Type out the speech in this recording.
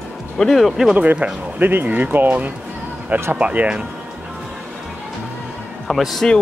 喂，呢個都幾平喎，呢啲魚乾700 yen，係咪燒？